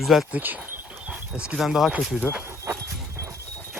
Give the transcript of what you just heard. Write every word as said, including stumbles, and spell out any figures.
Düzelttik. Eskiden daha kötüydü.